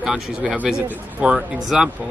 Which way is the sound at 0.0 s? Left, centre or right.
Centre.